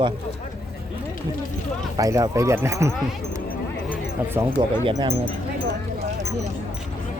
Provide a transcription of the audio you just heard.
ไปแล้วไปเวียดนาม ครับสองตัวไปเวียดนามครับ